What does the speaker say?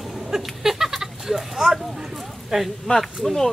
Ya, aduh. Mat, lu mau